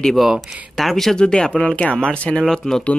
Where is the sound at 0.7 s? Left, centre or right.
Centre.